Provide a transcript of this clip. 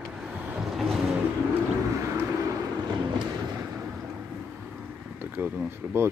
Вот такая вот у нас рыбалочка.